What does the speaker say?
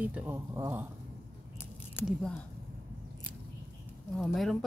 Dito, oh. Oh. Di ba? Oh, mayroon pa.